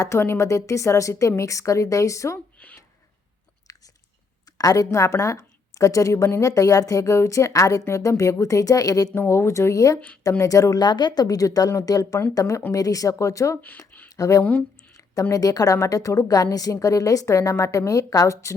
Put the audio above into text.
હાથોની મદદથી સરસ રીતે મિક્સ કરી દઈશું. આ રીતનું આપણા કચરિયું બનીને તૈયાર થઈ ગયું છે. આ રીતનું એકદમ ભેગું થઈ જાય એ રીતનું હોવું જોઈએ. તમને જરૂર લાગે તો બીજું તલનું તેલ પણ તમે ઉમેરી શકો છો. હવે હું તમને દેખાડવા માટે થોડુંક ગાર્નિશિંગ કરી લઈશ. તો એના માટે મેં એક કાઉચ.